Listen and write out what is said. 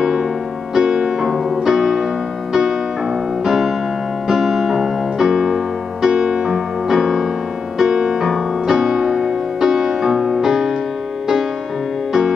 (no speech)